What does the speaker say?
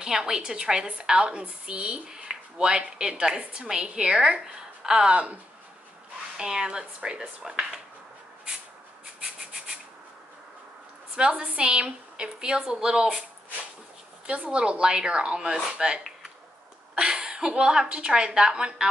Can't wait to try this out and see what it does to my hair. And let's spray this one. Smells the same. It feels a little lighter almost, but we'll have to try that one out.